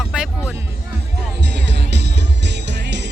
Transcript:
ไปพุ่น.